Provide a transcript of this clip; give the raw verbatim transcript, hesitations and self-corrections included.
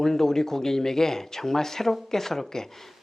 오늘도 우리 고객님에게 정말 새롭게 새롭게.